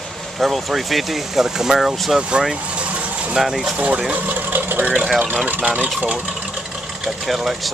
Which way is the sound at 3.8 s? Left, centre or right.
Right.